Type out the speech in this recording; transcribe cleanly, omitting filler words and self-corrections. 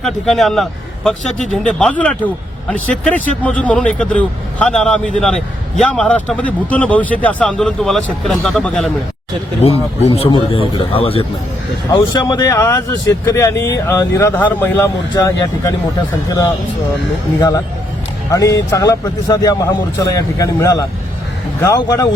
एका ठिकाणी आणणार, पक्षाचे झेंडे बाजूला ठेवू आणि शेतकरी शेतमजूर म्हणून एकत्र येऊ, हा नारा आम्ही देणार आहे. या महाराष्ट्रामध्ये भूतो न भविष्यती असं आंदोलन तुम्हाला शेतकऱ्यांचं आता बघायला मिळेल. बूम बूम समोर घ्या इकडे, आवाज येत नाही. औशामध्ये आज शेतकरी आणि निराधार महिला मोर्चा या ठिकाणी मोठ्या संख्येनं निघाला आणि चांगला प्रतिसाद या महामोर्चाला या ठिकाणी मिळाला. गावगाडा.